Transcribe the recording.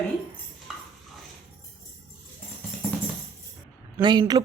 ఇంకా ఇంట్లో.